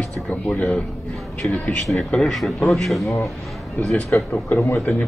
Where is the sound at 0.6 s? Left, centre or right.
Centre.